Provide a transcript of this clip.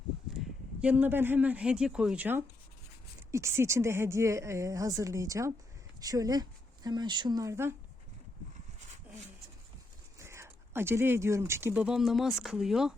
Yanına ben hemen hediye koyacağım. İkisi için de hediye hazırlayacağım. Şöyle hemen şunlardan. Acele ediyorum çünkü babam namaz kılıyor.